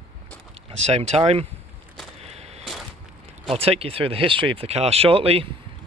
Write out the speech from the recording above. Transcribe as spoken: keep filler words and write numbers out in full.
At the same time, I'll take you through the history of the car shortly.